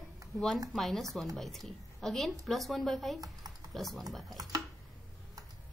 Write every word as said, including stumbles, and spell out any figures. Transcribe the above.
One minus one by three, again plus one by five plus one by five.